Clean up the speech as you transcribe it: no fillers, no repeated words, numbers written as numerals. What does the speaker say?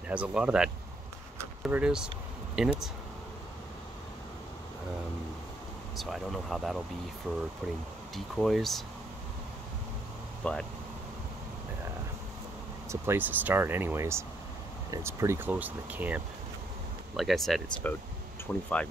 It has a lot of that, whatever it is, in it. So I don't know how that'll be for putting decoys, but it's a place to start anyways. And it's pretty close to the camp. Like I said, it's about 25